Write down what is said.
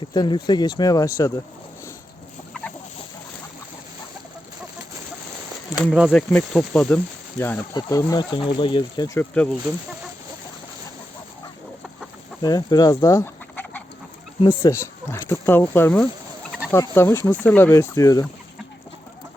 Gerçekten lükse geçmeye başladı. Bugün biraz ekmek topladım. Yani topladım derken yolda gezerken çöpte buldum. Ve biraz da mısır. Artık tavuklarımı patlamış mısırla besliyorum.